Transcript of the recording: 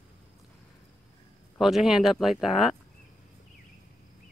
Hold your hand up like that.